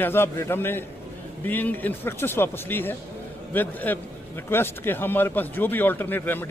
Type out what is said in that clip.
लिहाजा रिट हमने बीइंग इनफ्रक्चुअस वापस ली है विद रिक्वेस्ट कि हमारे पास जो भी ऑल्टरनेट रेमेडी।